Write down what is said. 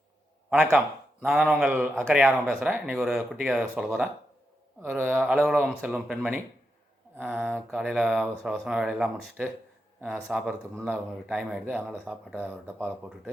வணக்கம், நான் தான் உங்கள் அக்கறை ஆர்வம் பேசுகிறேன். இன்றைக்கி ஒரு குட்டி கதை சொல்ல போகிறேன். ஒரு அலுவலகம் செல்லும் பெண்மணி காலையில் அவசர அவசரமாக வேலையெல்லாம் முடிச்சுட்டு சாப்பிட்றதுக்கு முன்னே அவங்களுக்கு டைம் ஆகிடுது. அதனால் சாப்பாட்டை ஒரு டப்பாவில் போட்டுக்கிட்டு.